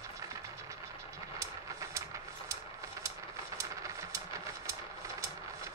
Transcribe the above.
(no speech)